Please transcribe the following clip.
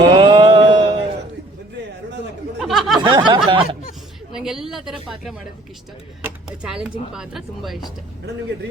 ನಂಗೆಲ್ಲ ಥರ ಪಾತ್ರ ಮಾಡೋದಕ್ಕೆ ಇಷ್ಟ, ಚಾಲೆಂಜಿಂಗ್ ಪಾತ್ರ ತುಂಬ ಇಷ್ಟ.